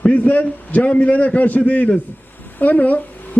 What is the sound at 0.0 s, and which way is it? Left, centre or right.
A man's voice, left.